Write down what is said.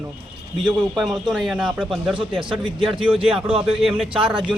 બીજો કોઈ ઉપાય મળતો નહીં અને આપણે 1563 વિદ્યાર્થીઓ જે આંકડો આપ્યો એ એમને ચાર રાજ્યો.